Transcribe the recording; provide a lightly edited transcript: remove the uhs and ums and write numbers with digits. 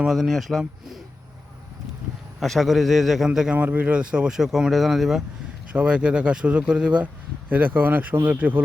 মাঝে নিয়ে আসলাম। আশা করি যে যেখান থেকে আমার ভিডিও দেখছে অবশ্যই কমেন্টে জানা দিবা, সবাইকে দেখার সুযোগ করে দিবা। এই দেখো অনেক সুন্দর একটি ফুল।